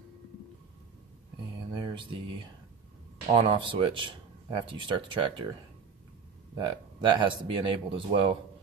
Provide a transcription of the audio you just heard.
And there's the on-off switch after you start the tractor. That has to be enabled as well.